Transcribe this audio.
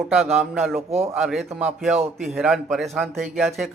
ગામના લોકો આ રેત માફિયાઓથી હેરાન પરેશાન થઈ ગયા છે.